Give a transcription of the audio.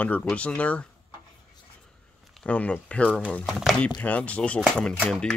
Wondered what's in there. Found a pair of knee pads. Those will come in handy.